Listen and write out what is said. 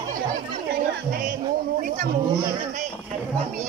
มีแต่หมู ครับ